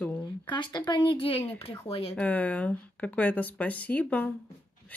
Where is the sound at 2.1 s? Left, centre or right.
Left.